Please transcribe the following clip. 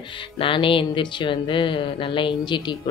நானே எந்திரிச்சு வந்து நல்லா இஞ்சி டீ.